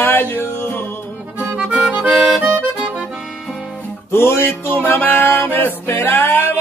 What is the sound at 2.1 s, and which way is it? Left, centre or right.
Accordion, centre.